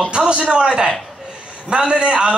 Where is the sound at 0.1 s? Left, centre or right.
Right.